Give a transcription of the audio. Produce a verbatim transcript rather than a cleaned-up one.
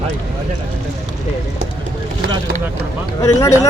Sir, ಇಲ್ಲಿ ನೋಡಿ.